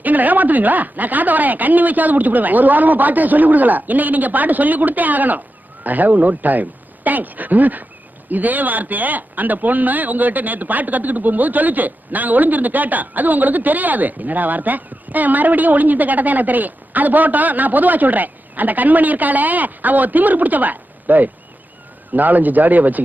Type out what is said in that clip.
எங்களை ஏமாத்துவீங்களா? நான் காத்த வரேன், கண்ணி வச்சாவது புடிச்சு விடுவேன். ஒரு வாரமா பாட்டே சொல்லி கொடுக்கல. இன்னைக்கு நீங்க பாட்டு சொல்லி கொடுத்தே ஆகணும். I have no time. Thanks. இதே வார்த்தைய அந்த பொண்ணு உங்ககிட்ட நேத்து பாட்டு கத்துக்கிட்டு போகும்போது சொல்லுச்சு. நாங்க ஒளிஞ்சிருந்து கேட்டோம், அது உங்களுக்கு தெரியாது. என்னடா வார்த்தை? மறுபடியும் ஒளிஞ்சிருந்து கேட்டதே எனக்கு தெரியும். அது போகட்டும், நான் பொதுவா சொல்றேன். அந்த கண்மணி இருக்காளே, அவ திமிரு பிடிச்சவ. டேய், நாலஞ்சு ஜாடியை வச்சு.